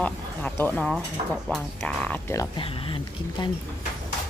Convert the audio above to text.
หาโต๊ะเนาะแล้วก็วางการ์ดเดี๋ยวเราไปหาอาหารกินกัน